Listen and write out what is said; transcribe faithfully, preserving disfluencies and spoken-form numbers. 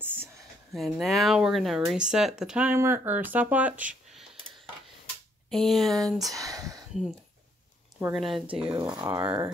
And now we're gonna reset the timer or stopwatch, and we're gonna do our